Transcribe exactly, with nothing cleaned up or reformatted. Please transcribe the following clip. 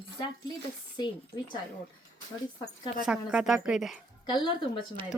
Exactly the same which I own. ನೋಡಿ, ಸಕ್ಕತ್ತಾಗಿ. ಸಖತ್ತಾಗಿದೆ. Colour ತುಂಬಾ ಚೆನ್ನಾಗಿದೆ.